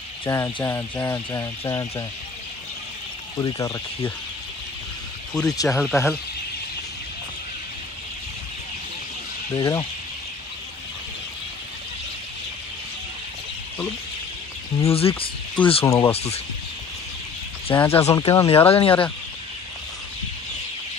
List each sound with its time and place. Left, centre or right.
0.2 s fowl: centre
3.3 s fowl: centre
5.3 s speech: centre
9.6 s fowl: centre
14.8 s fowl: centre
17.7 s fowl: centre